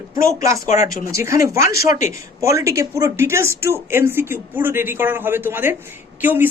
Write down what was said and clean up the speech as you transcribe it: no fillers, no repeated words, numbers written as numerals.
Pro class করার জন্য, যেখানে ওয়ান শটে পলিটিকে পুরো details two MCQ পুরো রেডি করানো হবে তোমাদের। কেউ মিস।